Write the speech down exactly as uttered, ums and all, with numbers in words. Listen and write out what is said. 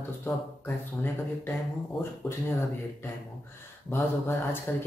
दोस्तों आपका सोने का भी एक टाइम हो और उठने का भी एक टाइम हो। बाज़ औक़ात आजकल के।